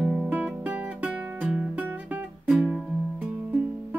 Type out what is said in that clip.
(no speech)